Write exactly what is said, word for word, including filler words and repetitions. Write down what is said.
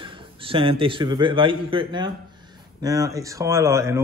Sand this with a bit of eighty grit now. Now it's highlighting.